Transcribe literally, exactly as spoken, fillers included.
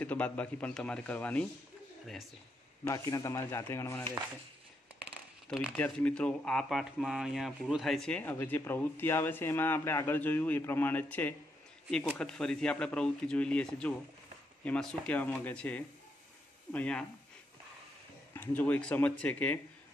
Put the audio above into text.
તો બાદબાકી પણ તમારે કરવાની રહેશે. બાકીના તમારે જાતે ગણવાના રહેશે. તો વિદ્યાર્થી મિત્રો, આ પાઠમાં અહીંયા પૂરો થાય છે. હવે જે પ્રવૃત્તિ આવે છે એમાં આપણે આગળ જોયું એ પ્રમાણે જ છે. એક વખત ફરીથી આપણે પ્રવૃત્તિ જોઈ લઈએ છીએ. જુઓ, એમાં શું કહેવા માગે છે અહીંયા. જુઓ, એક સમજ છે કે.